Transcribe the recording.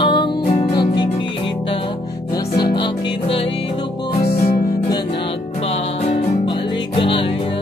Ang nakikita na sa akin ay lubos na nagpapaligaya.